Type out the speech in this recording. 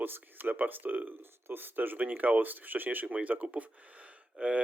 Polskich sklepach. To też wynikało z tych wcześniejszych moich zakupów.